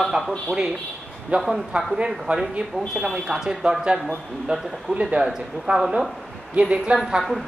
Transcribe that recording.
কাপড় পরে যখন ঠাকুরের ঘরে গিয়ে পৌঁছলাম, ওই কাঁচের দরজাটা খুলে দেওয়া হয়েছে, ঢোকা হলো, গিয়ে দেখলাম ঠাকুর।